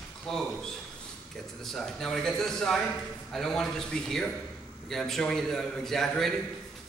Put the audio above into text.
Close. Get to the side. Now when I get to the side, I don't want to just be here. Okay, I'm showing you, I'm exaggerating.